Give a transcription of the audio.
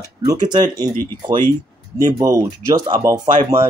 Located in the Ikoyi neighborhood, just about 5 miles.